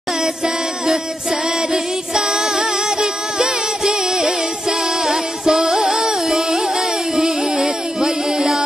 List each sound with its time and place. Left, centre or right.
1.7 s music: centre